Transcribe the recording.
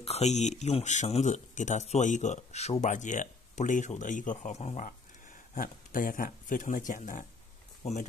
可以用绳子给它做一个手把结，不勒手的一个好方法。大家看，非常的简单。我们。